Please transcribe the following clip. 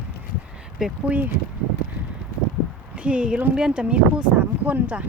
ไปคุย ที่โรงเรียนจะมีครูสามคนจ้ะ